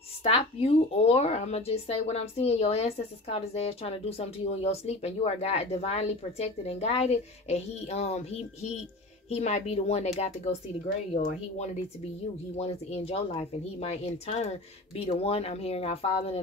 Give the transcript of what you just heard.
Stop you, or I'm gonna just say what I'm seeing. Your ancestors caught his ass trying to do something to you in your sleep, and you are God divinely protected and guided. And he might be the one that got to go see the graveyard. He wanted it to be you. He wanted to end your life, and he might in turn be the one. I'm hearing our father.